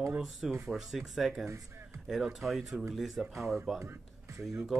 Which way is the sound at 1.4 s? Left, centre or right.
Right.